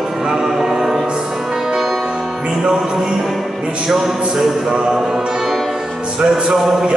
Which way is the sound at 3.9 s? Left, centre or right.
Centre.